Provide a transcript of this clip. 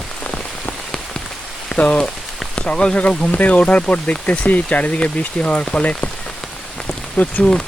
তো সকাল সকাল ঘুম থেকে ওঠার পর দেখতেছি চারিদিকে বৃষ্টি হওয়ার ফলে প্রচুর।